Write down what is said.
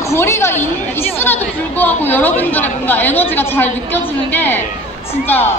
거리가 있음에도 불구하고 여러분들의 뭔가 에너지가 잘 느껴지는 게 진짜.